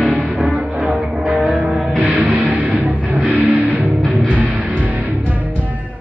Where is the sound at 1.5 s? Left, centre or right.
Right.